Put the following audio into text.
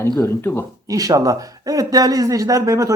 Görüntü bu. İnşallah. Evet değerli izleyiciler, Mehmet